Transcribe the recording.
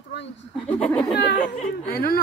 En uno.